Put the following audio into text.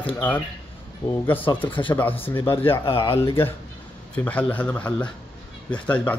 الآن وقصرت الخشب على أساس إني برجع أعلقه في محله، هذا محله ويحتاج بعد.